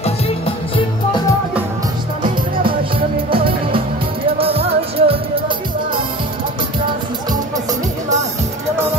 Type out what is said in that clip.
Čik, čik porodi, šta mi treba, šta mi voli, bijela lađa, bijela vila, a ti krasi kompas mila, bijela.